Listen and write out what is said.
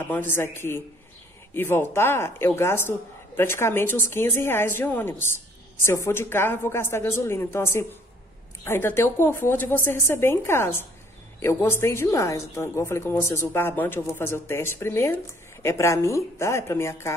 Barbantes aqui e voltar, eu gasto praticamente uns R$ 15 de ônibus. Se eu for de carro, eu vou gastar gasolina. Então, assim, ainda tem o conforto de você receber em casa. Eu gostei demais. Então, igual eu falei com vocês, o barbante eu vou fazer o teste primeiro. É pra mim, tá? É pra minha casa.